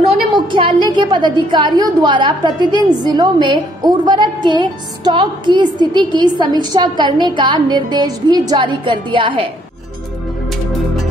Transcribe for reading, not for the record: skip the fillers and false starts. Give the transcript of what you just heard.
उन्होंने मुख्यालय के पदाधिकारियों द्वारा प्रतिदिन जिलों में उर्वरक के स्टॉक की स्थिति की समीक्षा करने का निर्देश भी जारी कर दिया है।